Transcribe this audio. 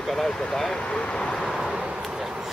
Collage de terre.